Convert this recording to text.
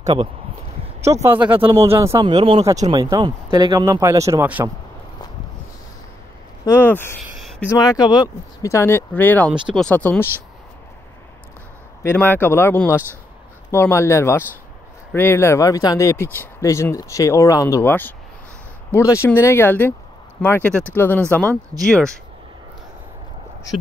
Ayakkabı. Çok fazla katılım olacağını sanmıyorum. Onu kaçırmayın, tamam mı? Telegram'dan paylaşırım akşam. Öf. Bizim ayakkabı, bir tane rare almıştık. O satılmış. Benim ayakkabılar bunlar. Normaller var. Rare'ler var. Bir tane de Epic Legend şey Allrounder var. Burada şimdi ne geldi? Markete tıkladığınız zaman Gear. Şu.